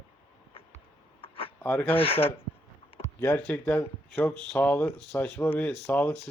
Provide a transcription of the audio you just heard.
Arkadaşlar, gerçekten çok saçma bir sağlık.